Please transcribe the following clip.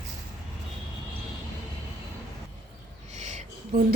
বন্ধু।